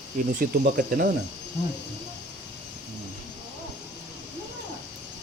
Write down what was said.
ಈ ನುಸಿ ತುಂಬಕತ್ತೇನ ಅದನ್ನ? ಹ್ಞೂ.